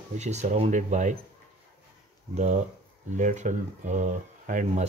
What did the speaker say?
Which is surrounded by the lateral hand muscle.